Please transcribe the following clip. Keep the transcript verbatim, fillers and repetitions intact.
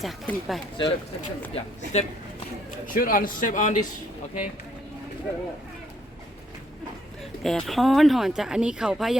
จ้ะขึ้นไป So, yeah, step. Shoot on, step on this. Okay. แดดฮ้อนฮ้อนจ้ะอันนี้เขาพระยา